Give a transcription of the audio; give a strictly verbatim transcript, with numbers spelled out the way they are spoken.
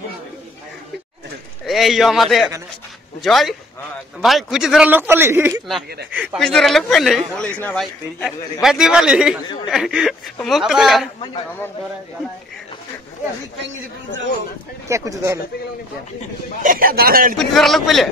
এই আমাদের জয় ভাই, কুচি ধরার লোক পালি না? কুচি ধরার লোক পালি? বলিস না ভাই। ভাই তুই পালি মুখ তো কে কুচি ধরার লোক? কুচি ধরার লোক পেলে।